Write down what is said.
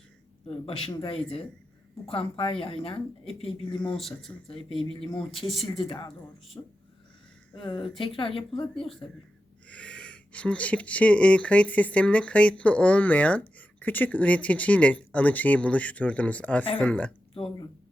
Başındaydı. Bu kampanyayla epey bir limon satıldı. Epey bir limon kesildi daha doğrusu. Tekrar yapılabilir tabii. Şimdi çiftçi kayıt sistemine kayıtlı olmayan küçük üreticiyle alıcıyı buluşturdunuz aslında. Evet, doğru.